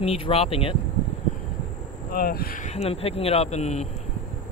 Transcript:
Me dropping it, and then picking it up and